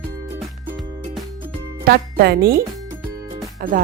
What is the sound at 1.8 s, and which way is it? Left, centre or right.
A woman's voice, right.